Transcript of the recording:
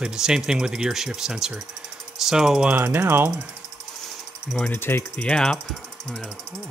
The same thing with the Gearshift sensor. So now I'm going to take the app. I'm going to